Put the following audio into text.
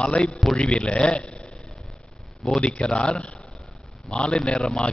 மலை பொழிவிலே போதிக்கிறார். மாலை நேரமாக.